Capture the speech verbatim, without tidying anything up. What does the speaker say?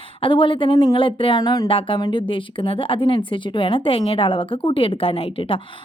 അതുപോലെ തന്നെ നിങ്ങൾ എത്രയാണോ ഉണ്ടാക്കാൻ വേണ്ടി ഉദ്ദേശിക്കുന്നത് അതിനനുസരിച്ചിട്ട് വേണം തേങ്ങയുടെ അളവൊക്കെ കൂട്ടിയെടുക്കാനായിട്ട് കേട്ടോ.